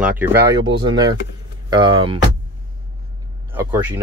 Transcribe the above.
Lock your valuables in there. Of course, you